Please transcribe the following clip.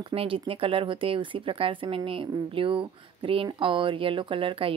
में जितने कलर होते हैं उसी प्रकार से मैंने ब्लू, ग्रीन और येलो कलर का।